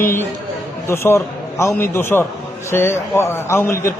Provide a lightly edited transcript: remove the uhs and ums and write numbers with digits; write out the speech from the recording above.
দোসর, আওয়ামী দোসর, সে আওয়ামী লীগের।